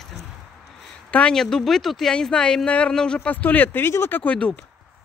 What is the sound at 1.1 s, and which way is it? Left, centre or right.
Speech, centre.